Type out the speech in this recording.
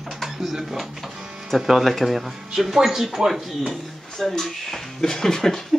Je sais pas. T'as peur de la caméra? Je pointy pointy. Salut.